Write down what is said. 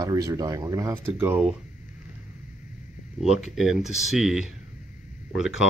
Batteries are dying. We're gonna have to go look in to see where the